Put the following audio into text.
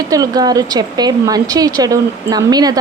గారు చెప్పే మంచి చెడు నమ్మిన.